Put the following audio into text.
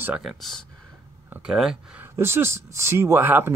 Seconds. Okay, let's just see what happened.